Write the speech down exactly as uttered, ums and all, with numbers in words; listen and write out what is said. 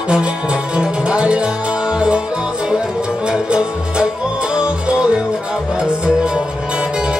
Hallaron dos cuerpos muertos al fondo de una parcela.